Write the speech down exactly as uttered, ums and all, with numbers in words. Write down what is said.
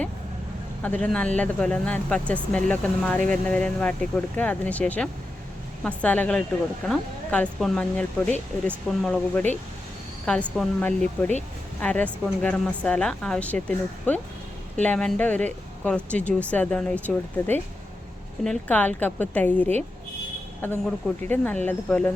അതൊരു നല്ലതുപോലെ ഒന്ന് പച്ച സ്മെല്ലൊക്കെ ഒന്ന് മാറി വരുന്നവരെ ഒന്ന് വാട്ടി കൊടുക്കുക. അതിനുശേഷം മസാലകൾ ഇട്ട് കൊടുക്കണം. കാൽ സ്പൂൺ മഞ്ഞൾപ്പൊടി, ഒരു സ്പൂൺ മുളക് പൊടി, കാൽ സ്പൂൺ മല്ലിപ്പൊടി, അര സ്പൂൺ ഗരം മസാല, ആവശ്യത്തിന് ഉപ്പ്, ലെമന്റെ ഒരു കുറച്ച് ജ്യൂസ് അതാണ് ഒഴിച്ച് കൊടുത്തത്. പിന്നെ ഒരു കാൽ കപ്പ് തൈര് അതും കൂടി കൂട്ടിയിട്ട് നല്ലതുപോലെ.